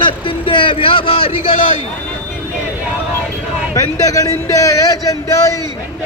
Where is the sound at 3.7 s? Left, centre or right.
Left.